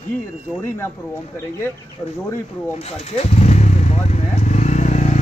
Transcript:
ही रजौरी में प्रोग्राम करेंगे। रजौरी प्रोग्राम करके फिर बाद में।